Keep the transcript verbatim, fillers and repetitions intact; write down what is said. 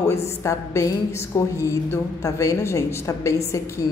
Arroz está bem escorrido, tá vendo, gente? Tá bem sequinho.